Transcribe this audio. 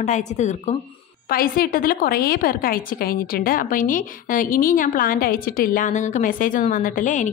കൊണ്ട് അയച്ച് തീർക്കും. പൈസ ഇട്ടതിൽ കുറേ പേർക്ക് അയച്ച് കഴിഞ്ഞിട്ടുണ്ട്. അപ്പോൾ ഇനിയും ഞാൻ പ്ലാന്റ് അയച്ചിട്ടില്ല, നിങ്ങൾക്ക് മെസ്സേജ് ഒന്നും വന്നിട്ടില്ല. എനിക്ക്.